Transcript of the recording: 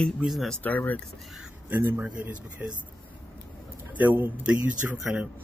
Reason that Starbucks and them are good is because they use different kind of.